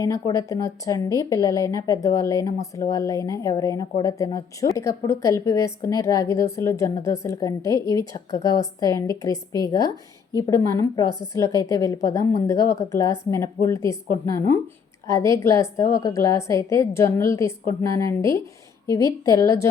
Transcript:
అయినా కూడా తినొచ్చండి. పిల్లలైనా, పెద్దవాళ్ళైనా, ముసలి వాళ్ళైనా ఎవరైనా కూడా తినొచ్చు. ఎప్పటికప్పుడు కలిపి వేసుకునే రాగి దోశలు, జొన్న దోశల కంటే ఇవి చక్కగా వస్తాయండి క్రిస్పీగా. ఇప్పుడు మనం ప్రాసెస్లోకి అయితే వెళ్ళిపోదాం. ముందుగా ఒక గ్లాస్ మినపగుళ్ళు తీసుకుంటున్నాను. అదే గ్లాస్తో ఒక గ్లాస్ అయితే జొన్నలు తీసుకుంటున్నానండి. ఇవి తెల్ల జొన్న.